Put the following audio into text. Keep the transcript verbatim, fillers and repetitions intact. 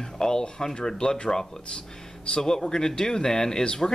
All hundred blood droplets. So what we're gonna do then is we're